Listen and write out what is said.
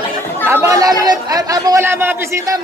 Habang wala mga bisita,